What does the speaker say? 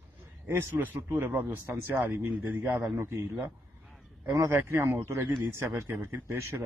E sulle strutture proprio stanziali, quindi dedicate al no kill, è una tecnica molto redditizia perché? Perché il pesce